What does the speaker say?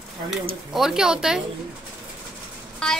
और क्या होता है?